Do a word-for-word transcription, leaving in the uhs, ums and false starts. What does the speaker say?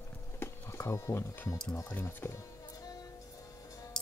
まあ、買う方の気持ちもわかりますけど。